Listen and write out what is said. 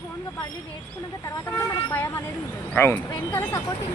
ఓన్గా బండి నేర్చుకున్నాక తర్వాత కూడా మనకు భయం అనేది ఉంటుంది. అవును. వెనకాల సపోర్టింగ్.